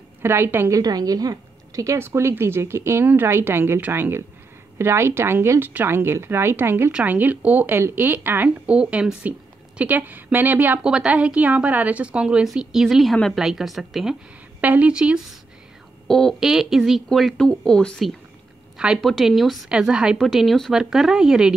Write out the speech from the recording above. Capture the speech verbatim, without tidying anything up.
Right angle triangle है, ठीक है। इसको लिख दीजिए कि in right angle triangle, right angle triangle, right angle triangle O L A and O M C, ठीक है। मैंने अभी आपको बताया है कि यहाँ पर R H S congruency easily हम अप्लाई कर सकते हैं। पहली चीज़ O A is equal to O C, hypotenuse as a hypotenuse work कर रहा है ये।